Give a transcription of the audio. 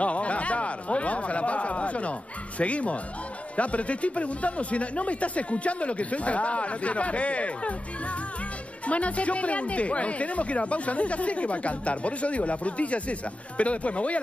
No, vamos a cantar. ¿Pero vamos a la pausa, ¿o no? Seguimos. Ah, pero te estoy preguntando si no me estás escuchando lo que estoy tratando. No te enojes. Bueno, se Yo pregunté, nos tenemos que ir a la pausa, no, ya sé que va a cantar, por eso digo, la frutilla es esa. Pero después me voy a